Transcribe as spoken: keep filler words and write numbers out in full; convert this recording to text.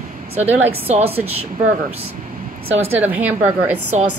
So they're like sausage burgers. So instead of hamburger, it's sausage.